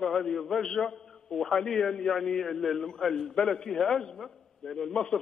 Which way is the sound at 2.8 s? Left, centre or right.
Centre.